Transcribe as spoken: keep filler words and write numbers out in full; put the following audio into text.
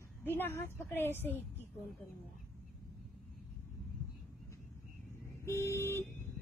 बिना हाथ पकड़े ऐसे ही की कौन करूंगा।